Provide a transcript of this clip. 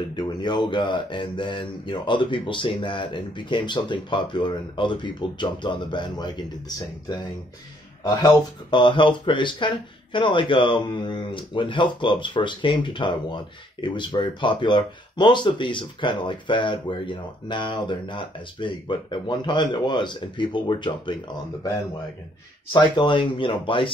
Doing yoga, and then, other people seen that, and it became something popular, and other people jumped on the bandwagon, did the same thing. Health craze, kind of like when health clubs first came to Taiwan, it was very popular. Most of these have kind of like fad where, now they're not as big, but at one time there was, and people were jumping on the bandwagon. Cycling,